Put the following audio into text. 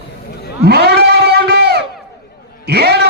మూడవ రౌండ్ 7.